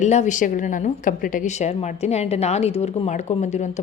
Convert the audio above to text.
ಎಲ್ಲ ವಿಷಯಗಳನ್ನ ನಾನು ಕಂಪ್ಲೀಟಾಗಿ ಶೇರ್ ಮಾಡ್ತೀನಿ. ಆ್ಯಂಡ್ ನಾನು ಇದುವರೆಗೂ ಮಾಡ್ಕೊಂಡ್ಬಂದಿರುವಂಥ.